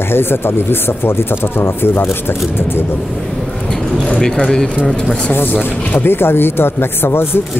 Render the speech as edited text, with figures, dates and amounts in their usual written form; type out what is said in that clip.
Helyzet, ami visszafordíthatatlan a főváros tekintetében. A BKV hitelt megszavazzák? A BKV hitelt megszavazzuk.